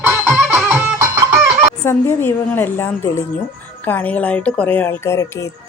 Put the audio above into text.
സന്ധ്യാദീപങ്ങളെല്ലാം തെളിഞ്ഞു. കാണികളായിട്ട് കുറേ ആൾക്കാരൊക്കെ എത്തി.